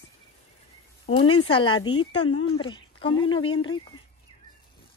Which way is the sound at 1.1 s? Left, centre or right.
Centre.